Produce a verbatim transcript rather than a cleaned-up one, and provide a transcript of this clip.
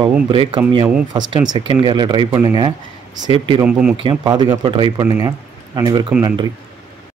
Break கம்மியாகவும் first and second கியரில் drive பண்ணுங்கள். Safety ரொம்ப முக்கியம். பாதுகாப்பாக ட்ரைவ் பண்ணுங்கள். அனைவருக்கும் நன்றி.